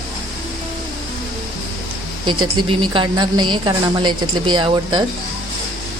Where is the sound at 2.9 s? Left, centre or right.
Centre.